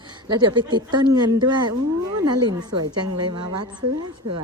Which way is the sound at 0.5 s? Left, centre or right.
Centre.